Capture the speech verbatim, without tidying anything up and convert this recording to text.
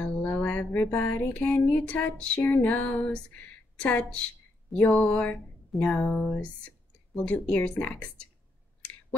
Hello everybody, can you touch your nose? Touch your nose. We'll do ears next.